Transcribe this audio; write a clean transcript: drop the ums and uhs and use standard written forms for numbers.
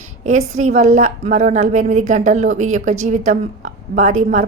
ఏ స్త్రీ వల్ల మరో 48 గంటల్లో వీరి యొక్క జీవితం భారీ మార్పు.